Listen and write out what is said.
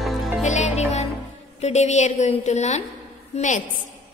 Hello everyone, today we are going to learn maths.